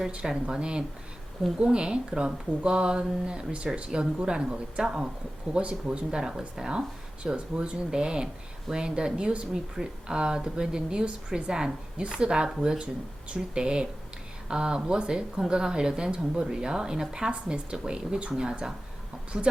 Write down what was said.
리서치라는 거는 공공의 그런 보건 리서치 연구라는 거겠죠. 그것이 보여준다라고 했어요. shows 보여주는데 when the news present 뉴스가 보여준 줄 때 무엇을 건강과 관련된 정보를요. in a pessimistic way 이게 중요하죠.